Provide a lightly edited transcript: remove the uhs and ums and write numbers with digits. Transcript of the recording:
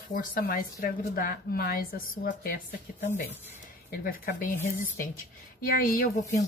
Força mais para grudar mais a sua peça aqui também. Ele vai ficar bem resistente. E aí, eu vou pintar.